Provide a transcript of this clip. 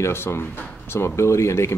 Some ability, and they can.